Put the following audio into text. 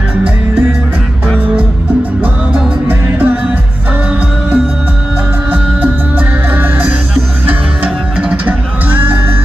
Me derrito como un hielo al sol.